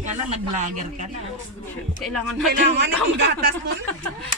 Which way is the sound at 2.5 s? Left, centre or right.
Right.